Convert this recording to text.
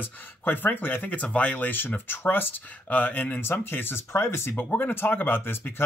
Quite frankly, I think it's a violation of trust and in some cases privacy, but we're going to talk about this because